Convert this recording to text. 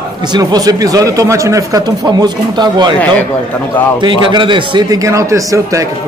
E se não fosse o episódio, o Tomate não ia ficar tão famoso como tá agora. Então, agora tá no Galo. Tem que agradecer, tem que enaltecer o técnico.